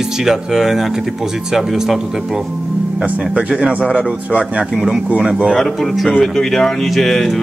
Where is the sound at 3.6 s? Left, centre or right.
Centre.